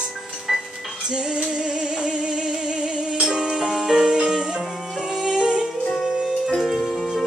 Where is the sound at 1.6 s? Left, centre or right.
Right.